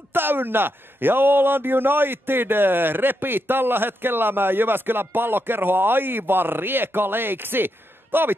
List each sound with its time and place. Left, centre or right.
0.1 s speech: right